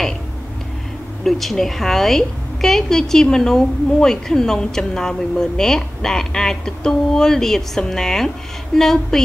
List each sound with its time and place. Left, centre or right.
1.2 s a woman's voice: centre